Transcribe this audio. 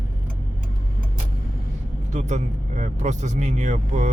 Тут просто змінюю.